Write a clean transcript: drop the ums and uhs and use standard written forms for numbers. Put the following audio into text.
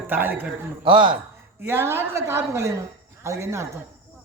தாலி கட்டணும். என் நாட்டில் காப்பு கல்யாணம், அதுக்கு என்ன அர்த்தம்?